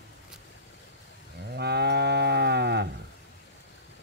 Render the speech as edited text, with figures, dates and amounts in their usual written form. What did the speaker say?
(no speech)